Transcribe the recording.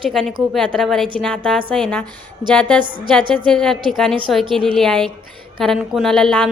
ठिकाणी खूप यात्रा भरायची ना. आता असं आहे ना, ज्याच्या त्या ठिकाणी सोय केलेली आहे, कारण कुणाला लांब.